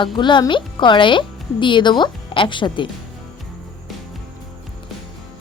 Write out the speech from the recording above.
শাকগুলো আমি কড়াইয়ে দিয়ে দেবো একসাথে।